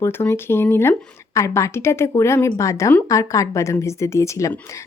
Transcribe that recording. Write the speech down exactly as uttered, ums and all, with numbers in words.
প্রথমে খেয়ে নিলাম। আর বাটিটাতে করে আমি বাদাম আর কাঠবাদাম ভিজতে দিয়েছিলাম।